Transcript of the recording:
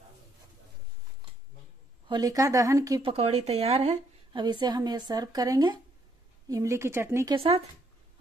होलिका दहन की पकौड़ी तैयार है। अब इसे हम ये सर्व करेंगे इमली की चटनी के साथ।